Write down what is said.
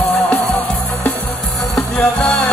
อยากได้